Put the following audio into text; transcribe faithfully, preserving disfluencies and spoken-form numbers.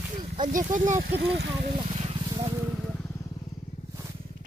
और देखो ना कितनी सारी लगी हुई है।